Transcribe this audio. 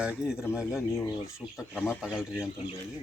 ಹಾಗಾಗಿ ಇದ್ರ ಮೇಲೆ ನೀವು ಸೂಕ್ತ ಕ್ರಮ ತಗೊಳ್ರಿ ಅಂತಂದೇಳಿ.